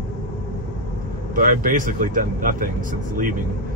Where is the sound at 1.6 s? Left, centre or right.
Right.